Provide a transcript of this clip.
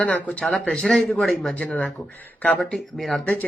నాకు చాలా ప్రెషర్ అయింది కూడా ఈ మధ్యన నాకు. కాబట్టి మీరు అర్థం.